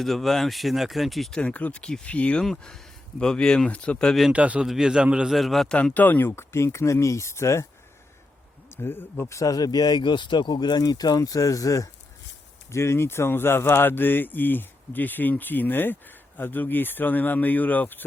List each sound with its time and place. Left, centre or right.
0.0 s speech: centre
1.4 s speech: centre
2.4 s speech: centre
4.3 s a man's voice: centre
4.6 s a man's voice: centre
5.3 s speech: centre
5.7 s speech: left
8.7 s speech: left
9.3 s speech: left
12.7 s speech: left